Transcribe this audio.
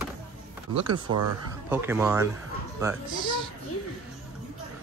I'm looking for Pokemon, but